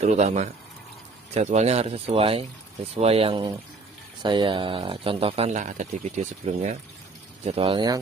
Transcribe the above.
Terutama jadwalnya harus sesuai yang saya contohkan lah ada di video sebelumnya. Jadwalnya.